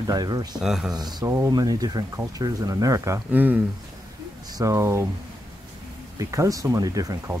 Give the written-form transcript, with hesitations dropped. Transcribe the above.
Diverse. So many different cultures in America. So, because so many different cultures.